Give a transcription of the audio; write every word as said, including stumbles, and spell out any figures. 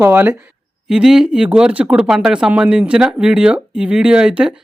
ఇది ఈ గోరుచిక్కుడు పంటకు సంబంధించిన వీడియో. ఈ వీడియో అయితే.